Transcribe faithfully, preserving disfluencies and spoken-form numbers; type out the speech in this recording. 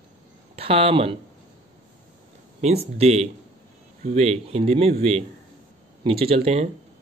थामन means they, वे, हिंदी में वे। नीचे चलते हैं।